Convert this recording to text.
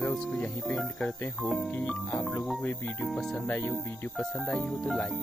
है उसको यहीं पे एंड करते हैं। होप कि आप लोगों को ये वीडियो पसंद आई हो। वीडियो पसंद आई हो तो लाइक।